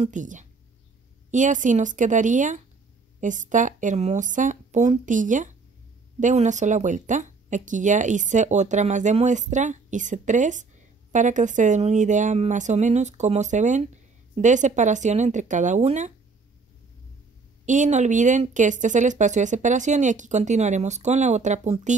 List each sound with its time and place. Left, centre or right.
0.0 s speech: right
17.6 s speech: right